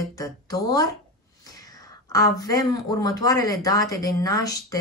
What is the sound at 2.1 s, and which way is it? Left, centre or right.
Speech, centre.